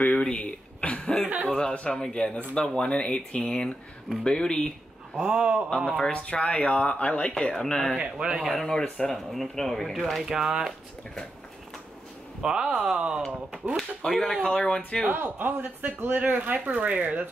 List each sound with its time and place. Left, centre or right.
0.1 s a sound: left
1.2 s a sound: right
1.5 s speech: left
5.2 s a sound: right
5.9 s speech: centre
10.2 s speech: centre
12.4 s speech: centre
13.7 s speech: centre
14.4 s speech: centre
15.0 s speech: right